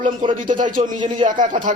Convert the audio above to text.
করে দিতে চাইছে, ও নিজে নিজে একা একা থাকবে।